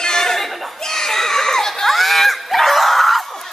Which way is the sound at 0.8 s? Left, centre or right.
Centre.